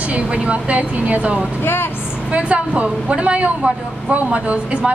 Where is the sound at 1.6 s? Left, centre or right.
Left.